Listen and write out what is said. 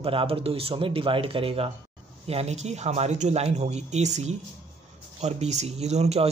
बराबर दो हिस्सों में डिवाइड करेगा। यानी कि हमारी जो लाइन होगी AC और BC, ये दोनों क्या हो